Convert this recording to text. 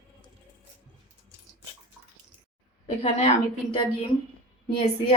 এখানে আমি 3টা ডিম নিয়েছি।